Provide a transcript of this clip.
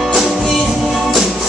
Wind.